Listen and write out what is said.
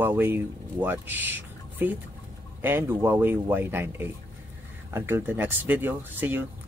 Huawei Watch Fit and Huawei Y9a. Until the next video, see you.